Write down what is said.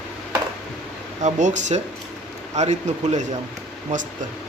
આ બોક્સ છે, આ રીતનું ખુલે છે આમ મસ્ત.